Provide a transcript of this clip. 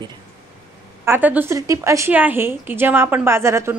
आता दुसरी टिप अशी आहे की जेव्हा आपण बाजारातून